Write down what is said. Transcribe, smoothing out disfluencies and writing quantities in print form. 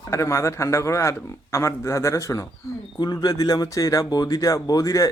আরে মাথা ঠান্ডা করো, আর আমার দাদারা শোনো, কুলুটা দিলাম হচ্ছে এরা বৌদিরা।